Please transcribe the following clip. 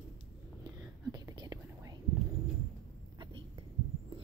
Okay, the kid went away. I think.